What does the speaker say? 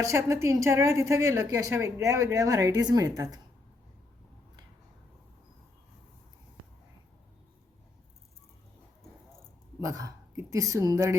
वर्षातनं 3-4 वेळा तिथं गेलं की अशा वेगळ्या वेगळ्या व्हरायटीज मिळतात. बघा किती सुंदर.